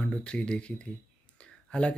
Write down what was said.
3 देखी थी। हालांकि।